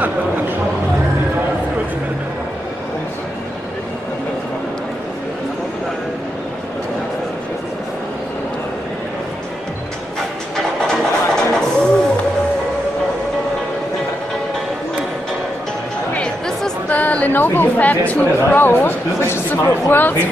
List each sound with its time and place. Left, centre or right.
10.5 s music: centre
16.2 s chatter: centre
16.9 s chatter: left